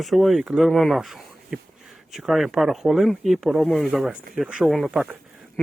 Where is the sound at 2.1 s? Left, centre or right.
Centre.